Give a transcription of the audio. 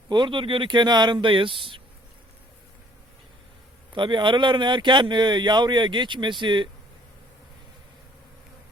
Burdur Gölü kenarındayız. Tabii arıların erken yavruya geçmesi.